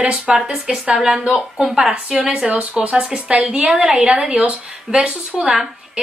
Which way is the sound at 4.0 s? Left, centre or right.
Right.